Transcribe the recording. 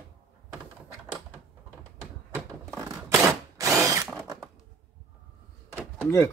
이제.